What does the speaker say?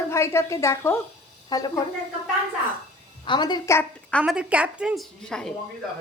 ভাইটাকে দেখো, হ্যালো করো। আমাদের ক্যাপ্টেন সাহেব।